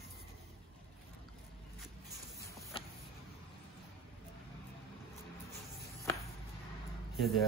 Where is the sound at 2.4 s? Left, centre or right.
Centre.